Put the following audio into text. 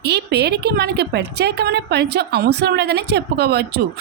ఈ పేరుకి మనకి ప్రత్యేకమైన పరిచయం అవసరం లేదని చెప్పుకోవచ్చు.